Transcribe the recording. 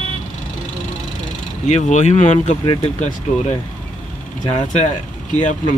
ये वही मोहन कोऑपरेटिव का स्टोर है जहाँ से कि अपना।